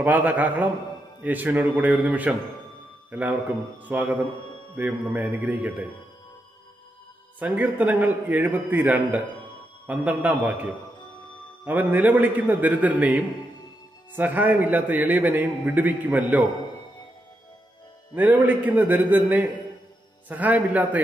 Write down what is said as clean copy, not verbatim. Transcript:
പ്രഭാത കാഹളം, യേശുവിനോട് കൂടെ ഒരു നിമിഷം. എല്ലാവർക്കും സ്വാഗതം. ദൈവം നമ്മെ അനുഗ്രഹിക്കട്ടെ. സങ്കീർത്തനങ്ങൾ 72 12-ാം വാക്യം. അവൻ നിലവിളിക്കുന്ന ദരിദ്രനെയും സഹായമില്ലാത്ത എളിയവനെയും വിടുവിക്കുമല്ലോ. നിലവിളിക്കുന്ന ദരിദ്രനെ, സഹായമില്ലാത്ത